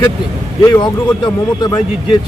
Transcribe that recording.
ক্ষেত্রে এই অগ্রগতি মমতা ব্যানার্জির যে